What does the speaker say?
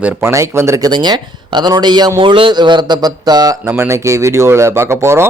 விற்பனைக்கு வந்திருக்குதுங்க. அதனுடைய முழு விவரத்தை பற்றா நம்ம இன்னைக்கு வீடியோவில் பார்க்க போகிறோம்.